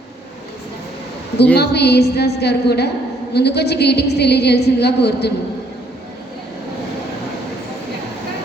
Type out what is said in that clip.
గుమ్మాపు యేసుదాస్ గారు కూడా ముందుకొచ్చి గ్రీటింగ్స్ తెలియజేయాల్సిందిగా కోరుతున్నాం.